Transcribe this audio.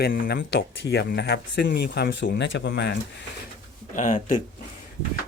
เป็นน้ำตกเทียมนะครับ ซึ่งมีความสูงน่าจะประมาณ ตึก